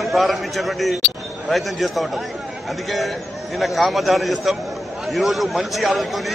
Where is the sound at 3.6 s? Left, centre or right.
Centre.